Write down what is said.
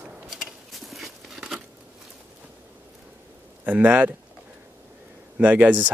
And that, guys, is